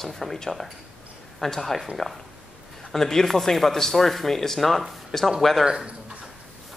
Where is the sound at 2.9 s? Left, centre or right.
Centre.